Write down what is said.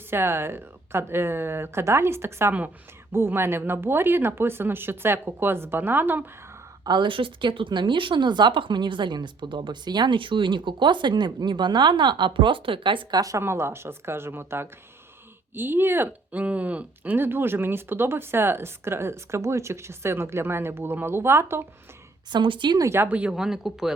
Кадаліс так само був у мене в наборі. Написано, що це кокос з бананом, але щось таке тут намішано, запах мені взагалі не сподобався. Я не чую ні кокоса, ні банана, а просто якась каша-малаша, скажімо так. І не дуже мені сподобався, скрабуючих частинок для мене було малувато. Самостійно я би його не купила.